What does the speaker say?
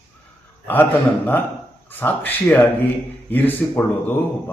ಆತನನ್ನು ಸಾಕ್ಷಿಯಾಗಿ ಇರಿಸಿಕೊಳ್ಳೋದು.